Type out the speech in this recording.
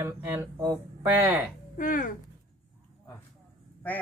M N O P. P.